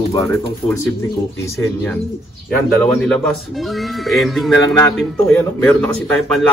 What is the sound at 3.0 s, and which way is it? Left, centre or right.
Speech, centre.